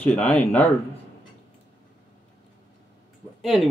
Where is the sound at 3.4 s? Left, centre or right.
Centre.